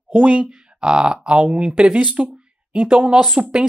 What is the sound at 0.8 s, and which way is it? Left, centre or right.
Speech, right.